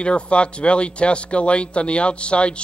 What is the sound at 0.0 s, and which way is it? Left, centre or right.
A man's voice, left.